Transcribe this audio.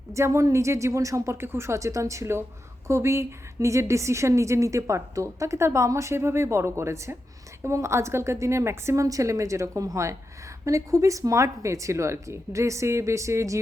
যেমন নিজের জীবন সম্পর্কে খুব সচেতন ছিল, খুবই নিজের ডিসিশন নিজে নিতে পারত, তাকে তার বাবা মা সেভাবেই বড় করেছে। এবং আজকালকার দিনে ম্যাক্সিমাম ছেলেমেয়ে যেরকম হয়, মানে খুবই স্মার্ট মেয়ে ছিল আর কি, ড্রেসে বেশে।